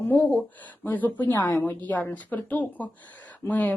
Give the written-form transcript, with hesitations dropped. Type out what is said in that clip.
Ми зупиняємо діяльність притулку. Ми